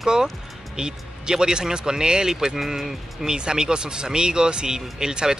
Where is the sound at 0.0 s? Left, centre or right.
Centre.